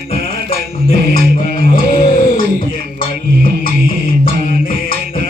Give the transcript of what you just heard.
நடந்து என் வள்ளி தானே.